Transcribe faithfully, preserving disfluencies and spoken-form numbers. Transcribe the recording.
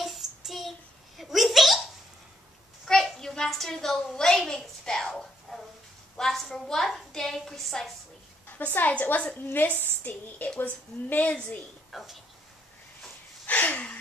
Misty. Wizzy? Great, you mastered the laming spell. Oh. Lasts for one day precisely. Besides, it wasn't Misty, it was Mizzy. Okay.